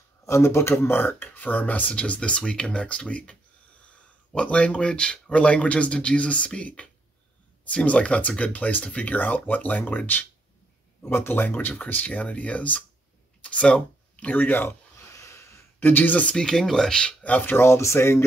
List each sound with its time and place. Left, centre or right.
0.2 s speech: left
0.9 s speech: left
4.4 s speech: left
11.1 s speech: left
15.1 s wheeze: left
15.8 s speech: left
16.3 s speech: centre
17.2 s speech: left
17.5 s speech: left
17.7 s speech: left